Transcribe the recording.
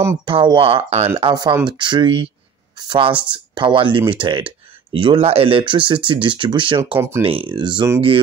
Power and Afam Tree Fast Power Limited, Yola Electricity Distribution Company, Zungeru.